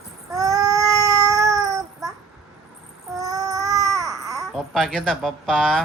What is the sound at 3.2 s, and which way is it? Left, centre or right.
Child singing, centre.